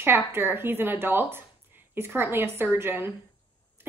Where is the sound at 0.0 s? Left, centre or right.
Right.